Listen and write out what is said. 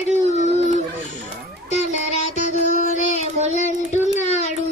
తన రాతతోనే మొలంటున్నాడు.